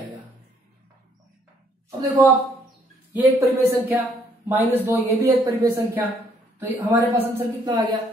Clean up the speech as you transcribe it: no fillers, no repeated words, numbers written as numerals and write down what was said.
अब देखो आप, ये एक परिमेय संख्या -2, ये भी एक परिमेय संख्या, तो हमारे पास आंसर कितना आ गया?